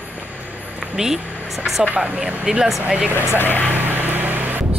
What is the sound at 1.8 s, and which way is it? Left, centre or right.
Speech, right.